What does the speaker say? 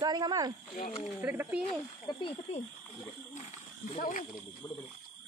Besar ni Kamal. Kena ke tepi ni. Tepi, tepi. Besar ni. Boleh, boleh, boleh.